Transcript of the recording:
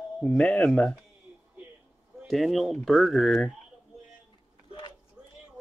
Mem. Daniel Berger.